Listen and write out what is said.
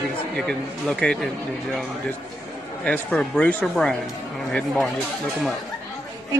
You can locate it, just ask for Bruce or Brian on Hidden Barn. Just look them up.